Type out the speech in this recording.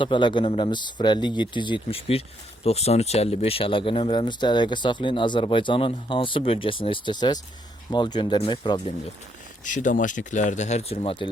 Əlaqə nömrəmiz 050 771 93 55 əlaqə nömrəmizdir. Əlaqə saxlayın. Azərbaycanın hansı bölgəsinə istəsəz mal göndərmək problem yoxdur. Kişi damaşniklərdə hər cür model.